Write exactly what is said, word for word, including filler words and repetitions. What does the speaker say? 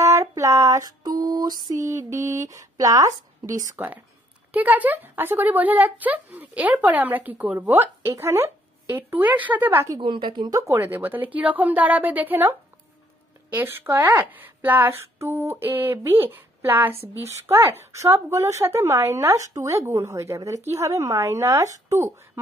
Plus two C D plus D square. ঠিক আছে, আশা করি বোঝা যাচ্ছে। এরপরে আমরা কি করব, এখানে এ টু এর সাথে বাকি গুণটা কিন্তু করে দেবো। তাহলে কি রকম দাঁড়াবে দেখে নাও, A square plus two A B plus B square, সবগুলোর সাথে মাইনাস টু এ গুণ হয়ে যাবে। তাহলে কি হবে, মাইনাস টু।